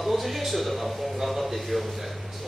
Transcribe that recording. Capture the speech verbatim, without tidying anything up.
同時編集とかも今後頑張っていくよみたいな。